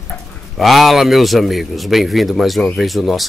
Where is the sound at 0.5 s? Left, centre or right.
Centre.